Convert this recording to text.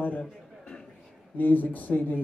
Music CD.